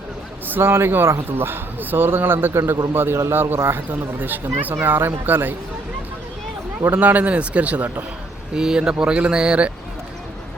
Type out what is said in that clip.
അസ്സലാമു അലൈക്കും വറഹ്മത്തുള്ളാഹി. സുഹൃത്തുക്കൾ, എന്തൊക്കെയുണ്ട്? കുടുംബാദികൾ എല്ലാവർക്കും റാഹത്തെന്ന് പ്രതീക്ഷിക്കുന്നു. സമയം 6:45. ഇവിടെ നിന്നാണ് ഇന്ന് നിസ്കരിച്ചത് കേട്ടോ. ഈ എന്റെ പുറകിൽ നേരെ.